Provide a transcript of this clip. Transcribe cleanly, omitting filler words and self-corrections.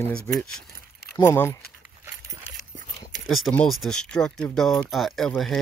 In this bitch. Come on, mama. It's the most destructive dog I ever had.